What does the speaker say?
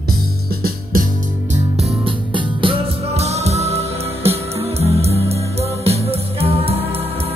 The stars up in the sky.